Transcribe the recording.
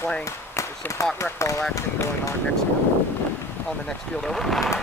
Playing. There's some hot RecBall action going on next door, on the next field over.